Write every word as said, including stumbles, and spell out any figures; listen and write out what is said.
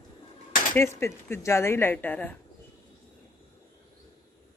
Face पे कुछ ज़्यादा ही लाइट आ रहा है।